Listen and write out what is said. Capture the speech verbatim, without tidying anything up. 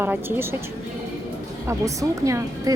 Тішить. Або сукня.